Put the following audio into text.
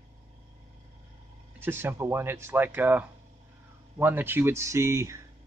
It's a simple one. It's like one that you would see.